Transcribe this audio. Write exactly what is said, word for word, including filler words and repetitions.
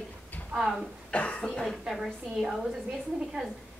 Um, C, like diverse C E Os is basically because.